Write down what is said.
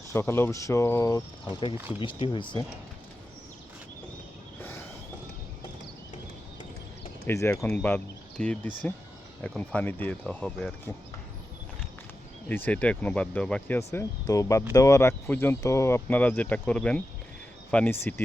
সকালে অবশ্য হালকা কিছু বৃষ্টি হয়েছে। এই যে এখন বাদ দিয়ে দিছি, এখন পানি দিয়ে দেওয়া হবে আর কি। এই সাইডে এখনো বাদ দেওয়া বাকি আছে। তো বাদ দেওয়ার আগ পর্যন্ত আপনারা যেটা করবেন, পানি ছিটিয়ে।